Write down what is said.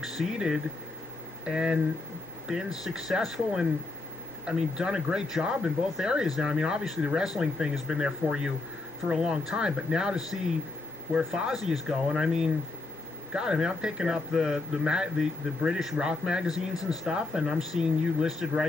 Succeeded and been successful and, I mean, done a great job in both areas now. I mean, obviously the wrestling thing has been there for you for a long time, but now to see where Fozzy is going, I mean, God, I mean, I'm picking up the British rock magazines and stuff, and I'm seeing you listed right.